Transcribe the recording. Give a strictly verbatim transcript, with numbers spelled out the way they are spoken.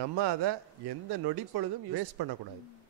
நம்ம அதை எந்த நொடி பொழுதும் வேஸ்ட் பண்ணக்கூடாது.